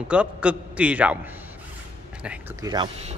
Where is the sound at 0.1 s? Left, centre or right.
Centre.